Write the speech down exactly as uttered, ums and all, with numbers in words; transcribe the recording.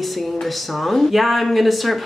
Singing this song. Yeah, I'm gonna start